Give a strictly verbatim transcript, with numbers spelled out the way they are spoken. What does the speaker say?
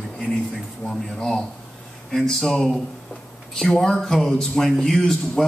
Anything for me at all. And so Q R codes, when used well,